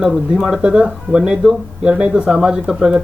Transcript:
ವೃದ್ಧಿ ಮಾಡ್ತದ ಒಂದನೇದು. ಎರಡನೇದು ಸಾಮಾಜಿಕ ಪ್ರಗತಿ.